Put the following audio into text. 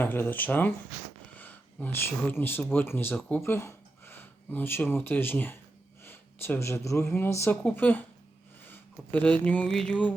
Глядачам. На сьогодні суботні закупи. На цьому тижні це вже другі у нас закупи. В попередньому відео.